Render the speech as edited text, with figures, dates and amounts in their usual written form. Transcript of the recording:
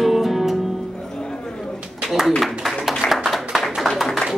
Thank you.